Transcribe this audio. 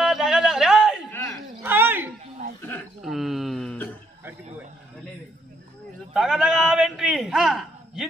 தகதகாவென்றி.